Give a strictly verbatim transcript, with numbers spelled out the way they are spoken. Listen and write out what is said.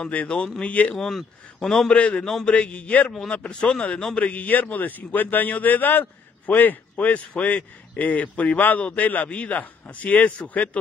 Donde don un, un hombre de nombre Guillermo, una persona de nombre Guillermo de cincuenta años de edad, fue, pues, fue eh, privado de la vida. Así es, sujeto.